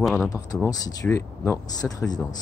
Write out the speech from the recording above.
Voir un appartement situé dans cette résidence.